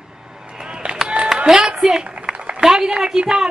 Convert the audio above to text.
Grazie, Davide alla chitarra.